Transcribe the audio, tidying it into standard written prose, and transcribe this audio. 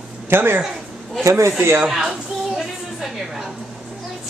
Come here. Come here, Theo. What is this on your mouth?